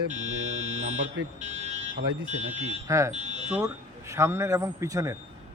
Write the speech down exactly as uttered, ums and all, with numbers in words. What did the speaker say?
Number plate ফালাই দিছে নাকি? হ্যাঁ, চোর সামনের এবং পিছনের।